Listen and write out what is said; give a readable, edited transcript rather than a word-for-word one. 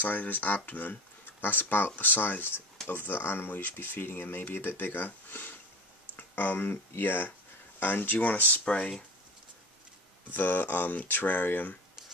Size of his abdomen. That's about the size of the animal you should be feeding him, maybe a bit bigger. Yeah, and you want to spray the terrarium.